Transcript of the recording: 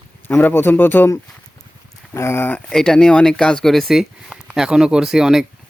আমরা প্রথম প্রথম এটা নিয়ে অনেক কাজ করেছি, এখনও করছি অনেক।